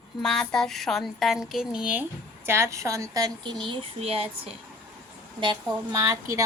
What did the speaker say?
মা তার সন্তানকে নিয়ে, চার সন্তানকে নিয়ে শুয়ে আছে। দেখো মা কিরম।